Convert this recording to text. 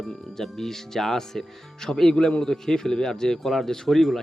যা বিষ যা আছে সব এইগুলো মূলত খেয়ে ফেলবে। আর যে কলার যে ছড়িগুলো।